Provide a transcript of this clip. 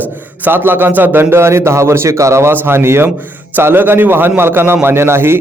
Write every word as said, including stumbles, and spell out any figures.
सात लाखांचा दंड आणि दहा वर्षे कारावास हा नियम चालक आणि वाहन मालकांना मान्य नाही.